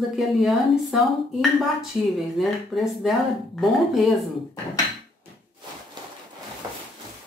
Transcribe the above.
Da Keliane são imbatíveis, né? O preço dela é bom mesmo.